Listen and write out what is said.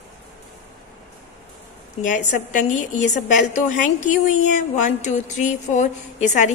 ये सब टंगी, ये सब बेल तो हैंग की हुई हैं, 1 2 3 4, ये सारी।